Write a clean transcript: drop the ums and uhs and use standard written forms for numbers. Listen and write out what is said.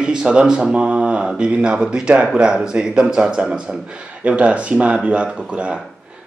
सदनसम्म विभिन्न अब दुईटा कुराहरू चाहिँ एकदम चर्चामा छन्। एउटा सीमा विवादको कुरा।